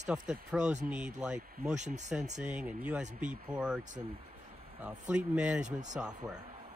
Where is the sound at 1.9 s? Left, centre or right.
Right.